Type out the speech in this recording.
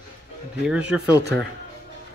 And here's your filter.